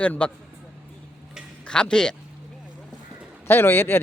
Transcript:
อิ้นบักขามเทศ ไทยร้อยเอ็ดเอิ้น